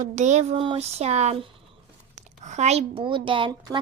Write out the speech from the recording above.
Подивимося, хай буде.